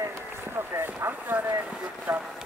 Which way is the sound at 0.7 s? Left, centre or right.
Right.